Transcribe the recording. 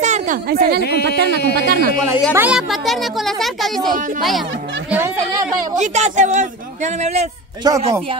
Zarca, a enseñarle con paterna, con paterna. Vaya, paterna con la zarca, dice. Vaya, le va a enseñar, vaya. Quítate vos, ya no me hables. Choco.